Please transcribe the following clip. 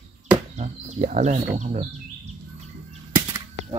Đó, dở lên cũng không được.